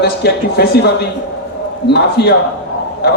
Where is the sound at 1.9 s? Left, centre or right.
Left.